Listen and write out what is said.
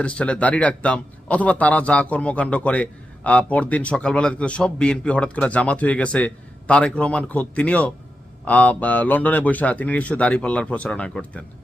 স্টাইলে দাঁড়িয়ে রাখতাম, অথবা তারা যা কর্মকাণ্ড করে পরদিন সকালবেলা সব বিএনপি হঠাৎ করে জামাত হয়ে গেছে। তারেক রহমান খোদ তিনিও লন্ডনে বৈশা তিনি নিশ্চয়ই দাঁড়িপাল্লার প্রচারণা করতেন।